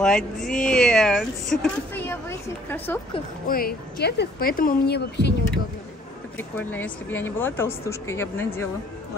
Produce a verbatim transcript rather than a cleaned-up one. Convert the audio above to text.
Молодец! Просто я в этих кроссовках, ой, кедах, поэтому мне вообще неудобно. Это прикольно, если бы я не была толстушкой, я бы надела.